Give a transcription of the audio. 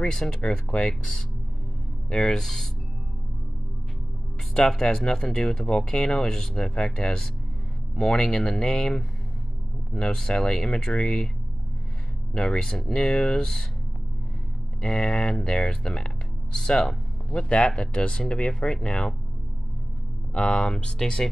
Recent earthquakes. There's stuff that has nothing to do with the volcano. It's just the fact it has morning in the name. No satellite imagery. No recent news. And there's the map. So, with that, that does seem to be it for right now. Stay safe.